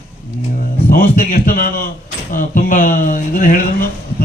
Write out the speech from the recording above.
ಸಂಸ್ಥೆಗೆ ಎಷ್ಟು ನಾನು ತುಂಬ ಇದನ್ನು ಹೇಳಿದ್ರು.